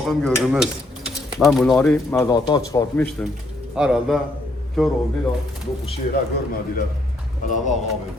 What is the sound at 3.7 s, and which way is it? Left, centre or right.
Stir, centre.